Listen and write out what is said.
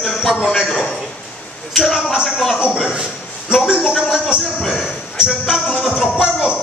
Del pueblo negro. ¿Qué vamos a hacer con la cumbre? Lo mismo que hemos hecho siempre, sentarnos en nuestros pueblos.